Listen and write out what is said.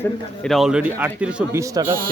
এটা অলরেডি 3820 টাকা।